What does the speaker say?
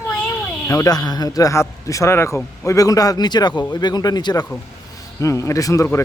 হ্যাঁ, ওটা হাত সরায় রাখো, ওই বেগুনটা হাত নিচে রাখো, ওই বেগুনটা নিচে রাখো। এটা সুন্দর করে।